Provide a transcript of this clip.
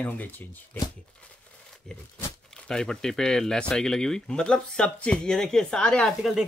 होंगे चेंज। देखिए ये देखिए, टाई पट्टी पे लेस आएगी लगी हुई, मतलब सब चीज। ये देखिए सारे आर्टिकल देख।